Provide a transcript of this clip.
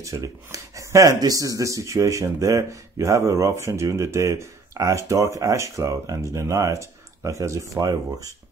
Italy. And this is the situation there. You have eruption during the day, ash, dark ash cloud, and in the night, like as if fireworks.